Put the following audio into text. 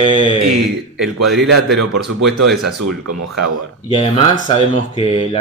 Y el cuadrilátero, por supuesto, es azul, como Howard. Y además sabemos que la